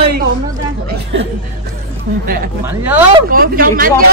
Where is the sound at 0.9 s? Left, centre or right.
Right.